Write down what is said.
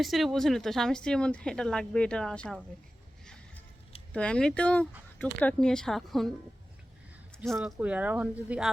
স্ত্রী বোঝেনি তো, স্বামী স্ত্রীর মধ্যে এটা লাগবে, এটা স্বাভাবিক। তো এমনিতেও টুকটাক নিয়ে সারাক্ষণ ঝগড়া করি, আর এখন যদি।